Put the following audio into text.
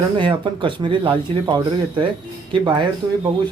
मित्रांनो, हे आपण काश्मीरी लाल चिली पावडर घेतोय की बाहेर तुम्ही बघू.